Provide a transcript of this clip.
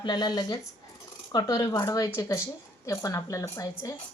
आपल्याला लगेच कटोरी वाढवायचे कसे ते पण आपल्याला पाहायचं आहे.